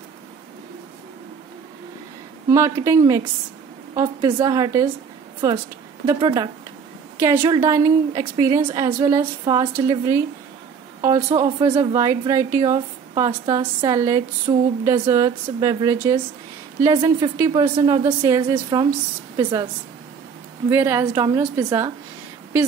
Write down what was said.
Marketing mix of Pizza Hut is first, the product. Casual dining experience as well as fast delivery, also offers a wide variety of pasta, salad, soup, desserts, beverages. Less than 50% of the sales is from pizzas. Whereas Domino's Pizza.